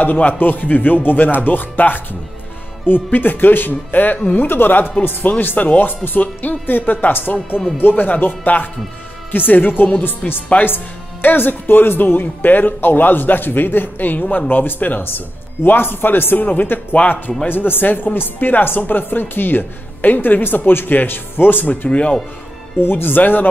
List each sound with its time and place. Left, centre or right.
0.0 s speech: left
9.3 s speech: left
21.8 s speech: left
22.8 s speech: left